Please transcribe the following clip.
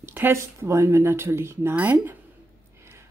Test wollen wir natürlich nein.